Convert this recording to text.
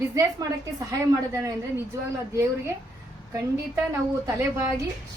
Business ಮಾಡೋಕ್ಕೆ ಸಹಾಯ ಮಾಡೋದೇನೆ ಅಂದರೆ ನಿಜವಾಗ್ಲೂ ಆ ದೇವ್ರಿಗೆ ಖಂಡಿತ ನಾವು ತಲೆಬಾಗಿ.